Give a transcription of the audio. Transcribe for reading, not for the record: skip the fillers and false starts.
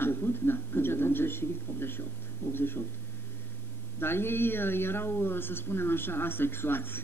Început? Da, când? Încet, încet. 88. 88. Dar ei erau, să spunem așa, asexuați.